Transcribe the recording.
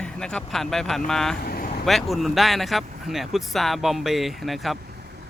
นะครับ ผ่านไปผ่านมาแวะอุดหนุนได้นะครับเนี่ยพุทราบอมเบย์นะครับ